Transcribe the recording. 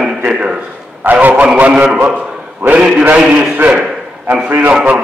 Dictators. I often wondered where he derived his strength and freedom from.